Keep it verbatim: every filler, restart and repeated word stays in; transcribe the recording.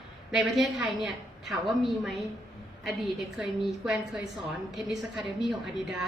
ในประเทศไทยเนี่ยถามว่ามีไหม อดีตเนี่ยเคยมีแกวนเคยสอนเทนนิส academy ของ Adidas.